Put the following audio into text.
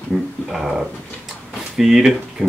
Feed.